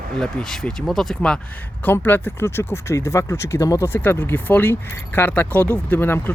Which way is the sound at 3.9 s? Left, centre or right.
Left.